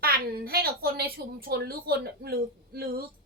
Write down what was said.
ปั่นให้กับคนในชุมชนหรือคนหรือ